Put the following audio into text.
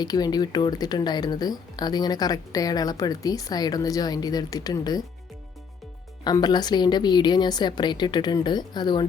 വേണ്ടി വിട്ടുകൊടുത്തിട്ടുണ്ടായിരുന്നത്. അതിങ്ങനെ കറക്റ്റായി അടയാളപ്പെടുത്തി സൈഡൊന്ന് ജോയിൻ ചെയ്തെടുത്തിട്ടുണ്ട്. അംബ്രല സ്ലീവിന്റെ വീഡിയോ ഞാൻ സെപ്പറേറ്റ് ഇട്ടിട്ടുണ്ട്. അതുകൊണ്ട്.